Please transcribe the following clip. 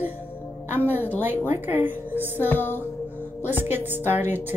I'm a light worker, so let's get started.